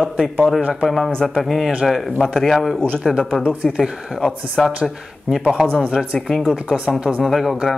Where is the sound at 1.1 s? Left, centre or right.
Centre.